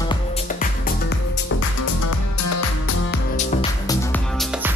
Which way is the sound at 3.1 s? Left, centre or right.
Left.